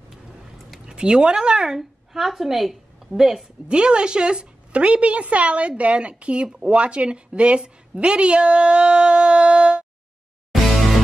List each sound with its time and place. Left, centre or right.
0.8 s speech: right
1.7 s a woman's voice: centre
3.6 s a woman's voice: right
10.5 s music: centre